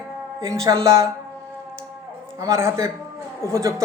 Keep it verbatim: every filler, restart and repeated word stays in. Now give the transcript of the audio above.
ইনশাল্লাহ আমার হাতে উপযুক্ত।